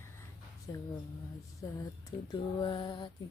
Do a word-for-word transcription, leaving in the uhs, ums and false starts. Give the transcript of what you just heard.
Coba satu, dua, tiga.